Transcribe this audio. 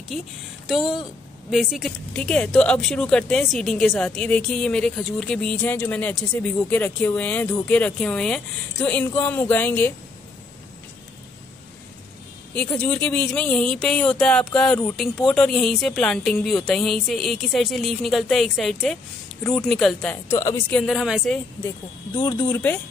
की। तो बेसिक ठीक है, तो अब शुरू करते हैं सीडिंग के साथ। ये देखिए, ये मेरे खजूर के बीज हैं जो मैंने अच्छे से भिगो के रखे हुए हैं, धो के रखे हुए हैं। तो इनको हम उगाएंगे। ये खजूर के बीज में यहीं पे ही होता है आपका रूटिंग पोर्ट और यहीं से प्लांटिंग भी होता है। यहीं से एक ही साइड से लीफ निकलता है, एक साइड से रूट निकलता है। तो अब इसके अंदर हम ऐसे देखो दूर दूर पे।